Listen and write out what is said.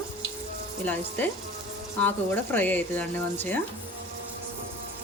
ఇలా ఇస్తే ఆకు కూడా ఫ్రై అవుతుందండి మంచిగా.